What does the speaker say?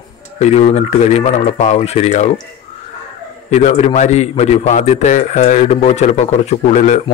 20 minute കഴിയുമ്പോൾ നമ്മുടെ പാവം ശരിയാകും. ഇത് ഒരുമാതിരി വരും. ആദ്യത്തെ ഇടുമ്പോൾ ചിലപ്പോൾ കുറച്ച് കൂടുതൽ.